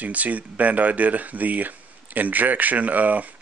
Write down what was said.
You can see Bandai did the injection